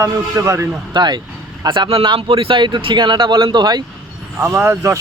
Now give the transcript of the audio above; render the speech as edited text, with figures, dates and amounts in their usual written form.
আমি উঠতে পারি না। তাই? আচ্ছা, আপনার নাম পরিচয় একটু ঠিকানাটা বলেন তো ভাই। আমার।